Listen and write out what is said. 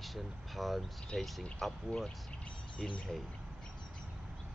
Palms facing upwards. Inhale.